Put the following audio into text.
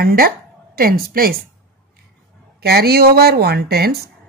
Under tens place. Carry over 1 tens.